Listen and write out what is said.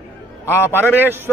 ఆ పరమేశ్వర.